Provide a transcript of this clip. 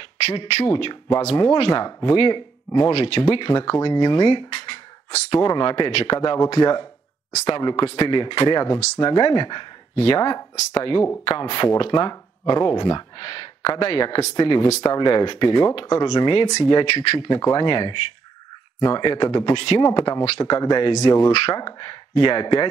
Чуть-чуть, возможно, вы можете быть наклонены в сторону. Опять же, когда вот я ставлю костыли рядом с ногами, я стою комфортно, ровно. Когда я костыли выставляю вперед, разумеется, я чуть-чуть наклоняюсь. Но это допустимо, потому что когда я сделаю шаг, я опять